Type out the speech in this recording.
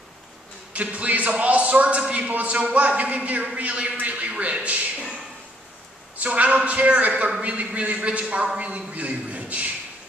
Could please all sorts of people, and so what? You can get really, really rich. So I don't care if the really, really rich are really, really rich.